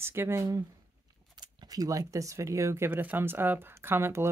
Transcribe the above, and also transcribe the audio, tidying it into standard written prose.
Thanksgiving. If you like this video, give it a thumbs up, comment below.